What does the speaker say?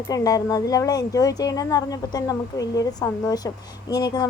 ഉണ്ടായിരുന്നു. അതിലവൾ എൻജോയ് ചെയ്യണമെന്ന് അറിഞ്ഞപ്പോൾ തന്നെ നമുക്ക് വലിയൊരു സന്തോഷം. ഇങ്ങനെയൊക്കെ.